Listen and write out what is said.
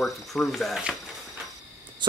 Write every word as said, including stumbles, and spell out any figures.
Work to prove that.